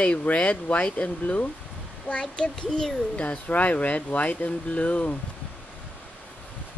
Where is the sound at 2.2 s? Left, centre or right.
Centre.